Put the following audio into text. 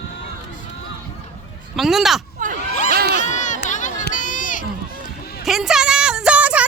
막는다. 괜찮아, 은성아.